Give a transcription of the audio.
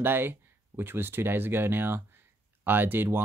Which was 2 days ago now, I did one.